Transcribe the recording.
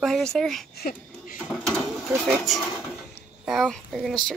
Hairs there. Perfect. Now we're gonna start.